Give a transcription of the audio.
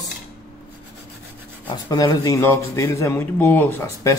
As panelas de inox deles é muito boa, as peças.